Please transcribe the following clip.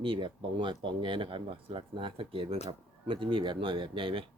มีแบบปองน้อยปองใหญ่นะครับบ่ลักษณะสังเกตเบิ่งครับ มันจะมีแบบน้อยแบบใหญ่ไหม